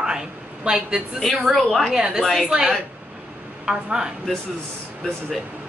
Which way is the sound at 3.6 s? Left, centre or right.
Centre.